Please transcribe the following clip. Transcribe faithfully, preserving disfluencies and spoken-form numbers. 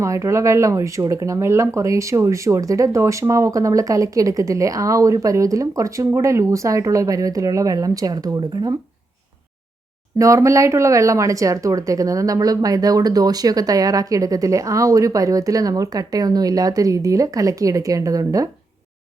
ആയിട്ടുള്ള വെള്ളം ഒഴിച്ചു കൊടുക്കണം. വെള്ളം കുറേശ്ശെ ഒഴിച്ചു കൊടുത്തിട്ട് ദോശമാവൊക്കെ നമ്മൾ കലക്കിയെടുക്കത്തില്ലേ, ആ ഒരു പരുവത്തിലും കുറച്ചും കൂടെ ലൂസായിട്ടുള്ള പരുവത്തിലുള്ള വെള്ളം ചേർത്ത് കൊടുക്കണം. നോർമലായിട്ടുള്ള വെള്ളമാണ് ചേർത്ത് കൊടുത്തേക്കുന്നത്. നമ്മൾ മൈദ കൊണ്ട് ദോശയൊക്കെ തയ്യാറാക്കി എടുക്കത്തില്ലേ, ആ ഒരു പരുവത്തിൽ നമ്മൾ കട്ടയൊന്നും ഇല്ലാത്ത രീതിയിൽ കലക്കിയെടുക്കേണ്ടതുണ്ട്.